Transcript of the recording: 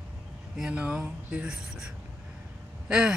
You know, this.